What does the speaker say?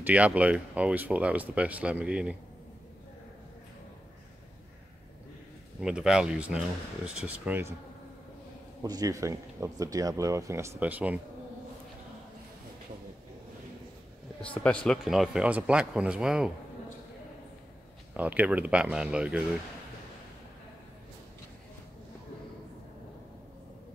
Diablo, I always thought that was the best Lamborghini. And with the values now, it's just crazy. What did you think of the Diablo? I think that's the best one. It's the best looking, I think. Oh, there's a black one as well. I'd get rid of the Batman logo though.